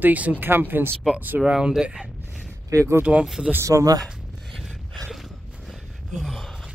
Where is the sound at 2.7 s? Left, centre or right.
Right.